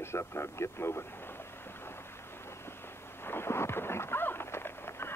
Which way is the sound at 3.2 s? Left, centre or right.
Left.